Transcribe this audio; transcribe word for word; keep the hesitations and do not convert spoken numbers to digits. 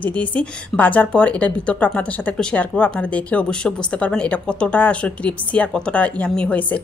দিয়েছি। ভাজার পর এটা ভিতরটা আপনাদের সাথে একটু শেয়ার করবো, আপনারা দেখে অবশ্যই বুঝতে পারবেন এটা কতটা আসলে ক্রিপসি আর কতটা ইয়াম্মি হয়েছে।